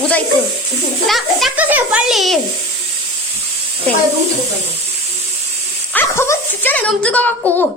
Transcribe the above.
모자이크. 닦으세요, 빨리. 네. 아, 너무 뜨겁다, 이거. 아, 거봐, 진짜 너무 뜨거워갖고.